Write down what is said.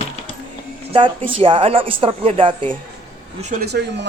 Dati siya, anong strap niya dati? Usually sir, yung mga